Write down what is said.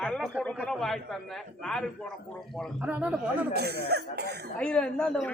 நல்ல குடும்பம் வாய் தந்தேன், நாரி போன குடும்பம் போல. ஐயரே, என்ன?